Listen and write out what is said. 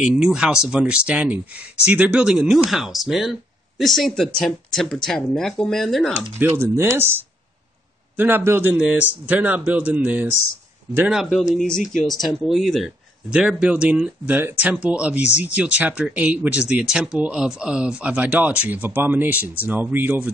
A new house of understanding. See, they're building a new house, man. This ain't the Temple Tabernacle, man. They're not building this. They're not building this. They're not building this. They're not building Ezekiel's temple either. They're building the temple of Ezekiel chapter 8, which is the temple of idolatry, of abominations. And I'll read over